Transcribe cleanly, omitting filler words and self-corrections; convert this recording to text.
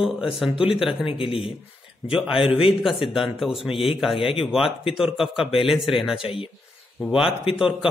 संतुलित रखने के लिए जो आयुर्वेद का सिद्धांत है उसमें यही कहा गया है कि वात, पित्त और कफ का बैलेंस रहना चाहिए। वात, पित्त और कफ।